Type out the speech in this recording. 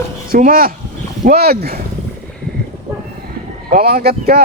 Suma! Wag! Mamagat ka!